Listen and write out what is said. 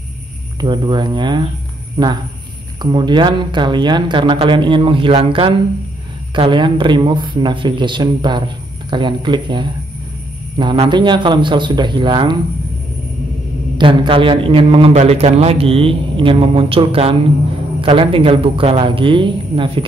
Dua-duanya. Nah, kemudian kalian, karena kalian ingin menghilangkan, kalian remove navigation bar. Kalian klik ya. Nah, nantinya kalau misal sudah hilang dan kalian ingin mengembalikan lagi, ingin memunculkan, kalian tinggal buka lagi.